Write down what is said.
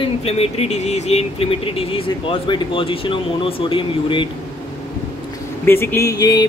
Inflammatory disease, ये inflammatory disease है cause by deposition of monosodium urate. Basically ये